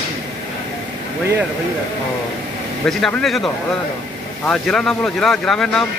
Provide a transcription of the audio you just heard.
ও, মেশিনটা আপনি নিয়েছেন তো? আর জেলার নাম হলো, জেলা গ্রামের নাম?